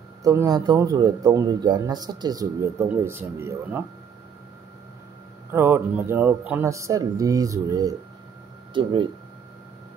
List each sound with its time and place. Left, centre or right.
0.2 s speech: centre
5.5 s speech: centre